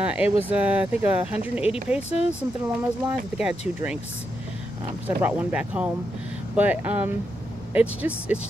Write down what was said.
It was, I think, 180 pesos, something along those lines. I think I had two drinks, so I brought one back home. But it's just